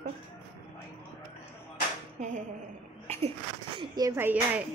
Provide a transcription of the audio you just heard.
ये भैया है।